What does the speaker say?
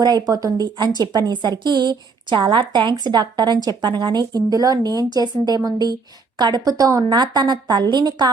అయిపోతుంది అని చెప్పనేసరికి చాలా thanks doctor అని చెప్పాను. కానీ ఇందులో నేను చేసిందేముంది, కడుపుతో ఉన్న తన తల్లిని.